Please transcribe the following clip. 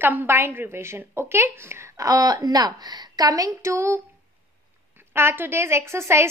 Combined revision. Okay, now coming to today's exercise.